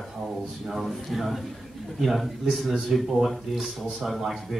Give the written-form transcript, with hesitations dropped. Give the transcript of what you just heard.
Holes, listeners who bought this also liked this.